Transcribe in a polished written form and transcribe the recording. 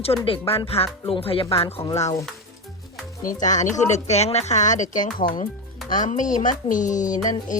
ชนเด็กบ้านพักโรงพยาบาลของเรา นี่จ้าอันนี้คือ the gang นะคะ the gang ของอาร์มี่มัดมีนั่นเอง